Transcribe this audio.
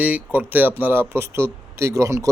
করতে আপনারা প্রস্তুতি গ্রহণ।